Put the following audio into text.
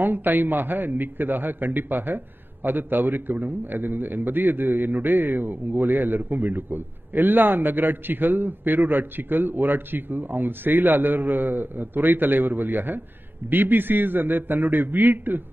டைமாக நிற்கதாக கண்டிப்பாக அதை தவிர்க்க வேண்டும் என்பது இது என்னுடைய உங்க வழியா எல்லாருக்கும் வேண்டுகோள். எல்லா நகராட்சிகள், பேரூராட்சிகள், ஊராட்சிகள் அவங்க செயலாளர், துறை தலைவர் வழியாக டிபிசிஸ் அந்த தன்னுடைய வீட்டு